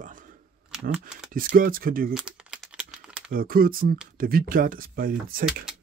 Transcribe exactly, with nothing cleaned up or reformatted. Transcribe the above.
Ja, die Skirts könnt ihr äh, kürzen. Der Weed Guard ist bei den Zeck.